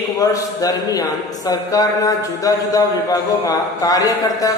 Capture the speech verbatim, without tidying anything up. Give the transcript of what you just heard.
વર્ષ દરમિયાન સરકારના જુદા જુદા વિભાગોમાં કાર્ય કરતા.